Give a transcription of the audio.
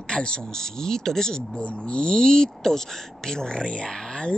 Calzoncito de esos bonitos, pero real.